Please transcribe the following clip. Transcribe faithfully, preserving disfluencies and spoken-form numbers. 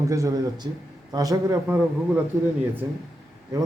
অঙ্কে চলে যাচ্ছি। তো আশা করি আপনারা অঙ্কগুলো তুলে নিয়েছেন। এখন।